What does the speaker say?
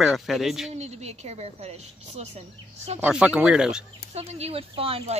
Bear fetish. It doesn't even need to be a Care Bear fetish. Just listen. Or fucking weirdos. Something you would find, like.